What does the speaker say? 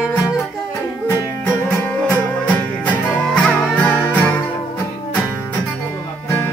(no speech)